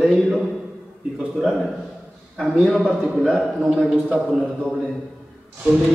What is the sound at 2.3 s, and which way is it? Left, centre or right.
Speech, centre.